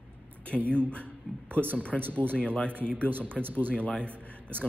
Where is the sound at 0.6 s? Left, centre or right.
Right.